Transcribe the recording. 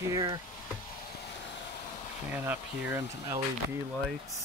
Here, fan up here, and some LED lights.